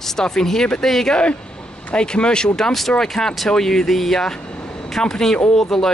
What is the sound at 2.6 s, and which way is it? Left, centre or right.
Speech, centre.